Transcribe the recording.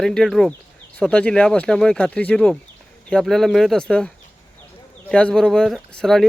Guaranteed रोप, स्वतःची lab असल्यामुळे खात्रीशीर रोप हे आपल्याला मिळत असतं. त्याचबरोबर सरांनी.